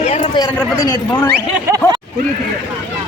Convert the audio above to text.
ஏறப்ப இறங்குறப்ப நேற்று போனேன்.